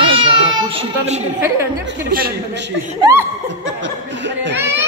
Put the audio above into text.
كلشي كلشي. الحريره ندير لك الحريره. كلشي.